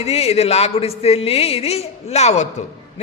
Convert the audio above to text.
ఇది లా గుడిస్తే లి, ఇది లావత్తు.